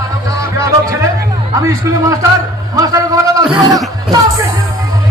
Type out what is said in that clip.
বেয়াদব ছেলে, আমি স্কুলে মাস্টার, মাস্টারের গলা।